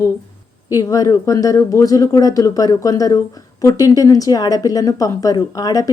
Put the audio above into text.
ఇవ్వరు. కొందరు బూజులు కూడా దులుపరు. కొందరు పుట్టింటి నుంచి ఆడపిల్లను పంపరు.